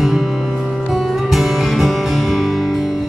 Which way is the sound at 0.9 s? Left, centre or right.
Centre.